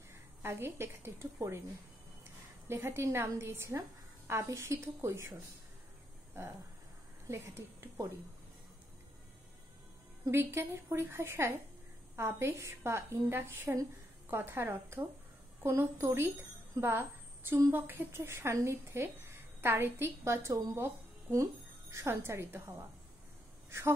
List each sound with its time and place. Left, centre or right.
0.1 s a woman's voice: right
2.7 s speech: right
7.2 s speech: right
10.3 s a woman's voice: right
21.9 s speech: right